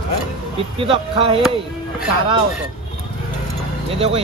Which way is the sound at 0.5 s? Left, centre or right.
Centre.